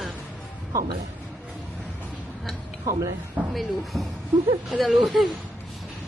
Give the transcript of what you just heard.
หอมอะไร หอมอะไร ไม่รู้ จะรู้ไหม